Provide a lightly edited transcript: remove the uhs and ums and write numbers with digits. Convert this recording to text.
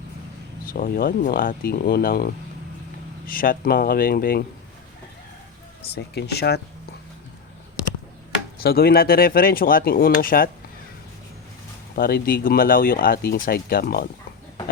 So yon yung ating unang shot, mga kabengbeng. Second shot. So gawin natin reference yung ating unang shot para hindi gumalaw yung ating side cam mount.